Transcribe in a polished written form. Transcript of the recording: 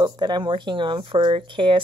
That I'm working on for KS.